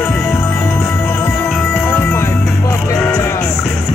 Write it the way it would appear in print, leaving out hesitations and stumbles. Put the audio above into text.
Oh my fucking god.